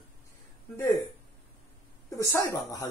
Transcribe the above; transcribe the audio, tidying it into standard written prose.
でも裁判が